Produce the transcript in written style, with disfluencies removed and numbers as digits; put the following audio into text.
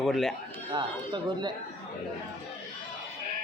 గొర్రెలే. ఉత్త గొర్రెలే.